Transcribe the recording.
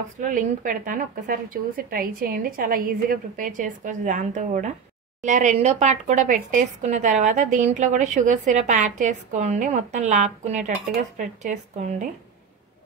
బాక్స్లో లింక్ పెడతాను, ఒక్కసారి చూసి ట్రై చేయండి. చాలా ఈజీగా ప్రిపేర్ చేసుకోవచ్చు దాంతో కూడా. ఇలా రెండో పార్ట్ కూడా పెట్టేసుకున్న తర్వాత దీంట్లో కూడా sugar syrup add చేసుకోండి. మొత్తం లాక్కునేటట్టుగా స్ప్రెడ్ చేసుకోండి.